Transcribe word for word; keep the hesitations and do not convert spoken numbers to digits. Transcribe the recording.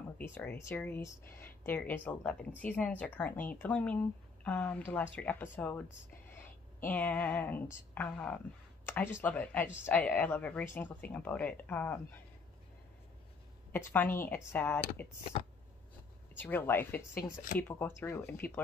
Movie, sorry, series. There is eleven seasons. They're currently filming um, the last three episodes, and um, I just love it. I just, I, I love every single thing about it. Um, it's funny, it's sad, it's, it's real life. It's things that people go through, and people